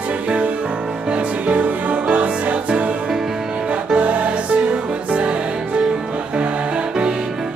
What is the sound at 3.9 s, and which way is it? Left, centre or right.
Music, right.